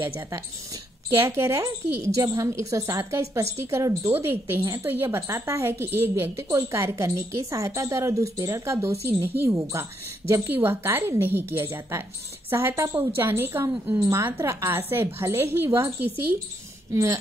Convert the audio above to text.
जाता है। क्या कह रहा है कि जब हम 107 का स्पष्टीकरण 2 देखते हैं तो यह बताता है कि एक व्यक्ति कोई कार्य करने की सहायता द्वारा दुष्प्रेरण का दोषी नहीं होगा जबकि वह कार्य नहीं किया जाता है। सहायता पहुंचाने का मात्र आशय भले ही वह किसी